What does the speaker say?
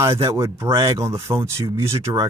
That would brag on the phone to music directors.